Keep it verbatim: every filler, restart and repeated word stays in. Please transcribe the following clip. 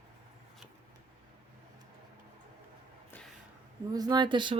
Ви знаєте, що